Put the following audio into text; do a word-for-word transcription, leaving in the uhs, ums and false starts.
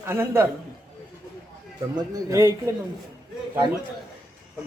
आनंद. चम्मच नाही. हे इकडे.